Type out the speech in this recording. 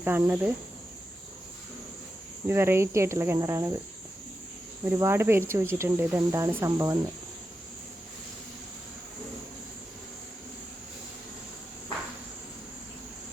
കാണുന്നത്. ഇത് വെറൈറ്റി ആയിട്ടുള്ള കിണറാണിത്. ഒരുപാട് പേര് ചോദിച്ചിട്ടുണ്ട് ഇതെന്താണ് സംഭവം എന്ന്.